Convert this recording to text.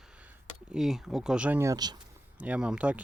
I ukorzeniacz. Ja mam taki.